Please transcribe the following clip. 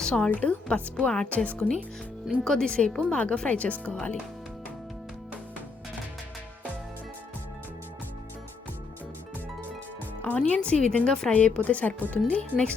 Salt, పసుపు add చేసుకుని ఇంకొద్దిసేపు బాగా ఫ్రై చేసుకోవాలి. ఆనియన్స్ ఈ విధంగా ఫ్రై అయిపోతే సరిపోతుంది. నెక్స్ట్